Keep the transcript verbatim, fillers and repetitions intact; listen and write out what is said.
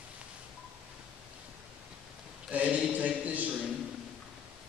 Eddie, take this ring.